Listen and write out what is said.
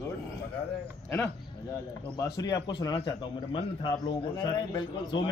है ना? तो बांसुरी आपको सुनाना चाहता हूँ, मेरा मन था आप लोगों को सर। बिल्कुल। 2।